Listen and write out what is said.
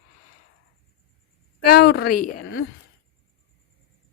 เก้าเหรียญ